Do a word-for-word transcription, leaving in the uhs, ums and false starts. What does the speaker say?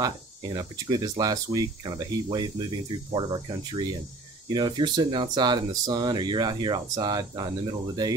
And uh, particularly this last week, kind of a heat wave moving through part of our country. And, you know, if you're sitting outside in the sun or you're out here outside uh, in the middle of the day,